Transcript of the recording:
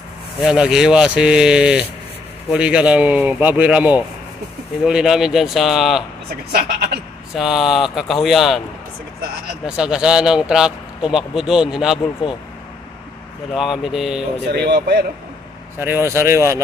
Ayan, naghiwa si Kuliga ng baboy ramo. Hinuli namin dyan sa Nasagasaan. Sa kakahuyan. Nasagasaan. Nasagasaan ng truck, tumakbo doon, hinabol ko. Dalawa kami ni Oliver. Sariwa pa yan, no? Sariwa-sariwa.